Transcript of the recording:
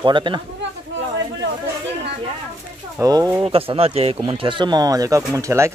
Qua đây bên nào. Ô, có sẵn là chị cũng muốn thiệt số mà, giờ có cũng muốn thiệt lấy.